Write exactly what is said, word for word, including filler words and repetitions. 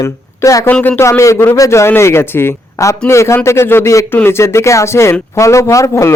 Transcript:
তো এখন কিন্তু আমি এই গ্রুপে জয়েন হয়ে গেছি। আপনি এখান থেকে যদি একটু নিচের দিকে আসেন, follow for follow.